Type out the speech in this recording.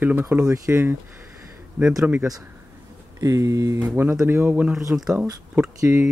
Lo mejor los dejé dentro de mi casa. Y bueno, ha tenido buenos resultados porque